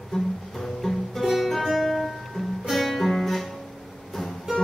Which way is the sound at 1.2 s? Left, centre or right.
Centre.